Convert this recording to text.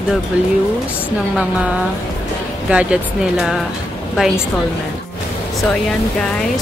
OFWs ng mga gadgets nila by installment. So, ayan guys.